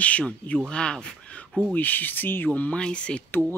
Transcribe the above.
You have, who will see your mindset towards.